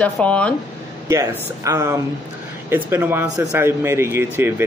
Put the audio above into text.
Stuff on. Yes, it's been a while since I made a YouTube video.